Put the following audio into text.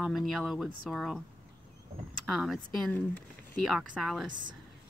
Common yellow woodsorrel. It's in the oxalis.